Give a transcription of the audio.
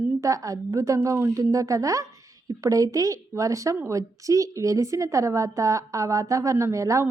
ఎంత అద్భుతంగా ఉంటుందో కదా. ఇప్పుడైతే వర్షం వచ్చి వెలిసిన తర్వాత ఆ వాతావరణం ఎలా.